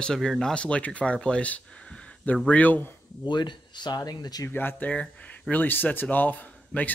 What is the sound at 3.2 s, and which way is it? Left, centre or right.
Speech, left.